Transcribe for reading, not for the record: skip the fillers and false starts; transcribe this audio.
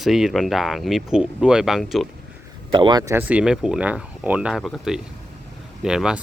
ซีดมันด่างมีผุด้วยบางจุด แต่ว่าแชสซีไม่ผุนะ โอนได้ปกติ เนี่ยเห็นว่า